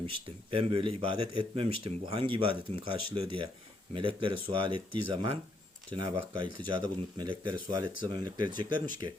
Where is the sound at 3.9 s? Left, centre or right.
Right.